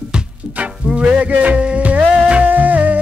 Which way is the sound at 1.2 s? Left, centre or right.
Right.